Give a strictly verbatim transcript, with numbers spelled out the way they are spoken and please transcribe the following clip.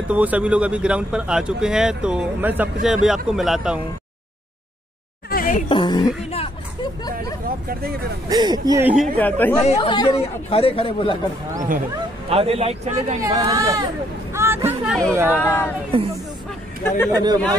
तो वो सभी लोग अभी ग्राउंड पर आ चुके हैं, तो मैं सबसे अभी आपको मिलाता हूँ। कर देंगे फिर हम। ये ये क्या था? नहीं अब ये नहीं, अब खड़े खड़े बोला कर। आधे लाइक चले जाएंगे भाई। अरे भाई।